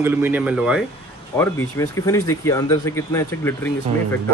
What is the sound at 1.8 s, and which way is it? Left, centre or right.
Speech, centre.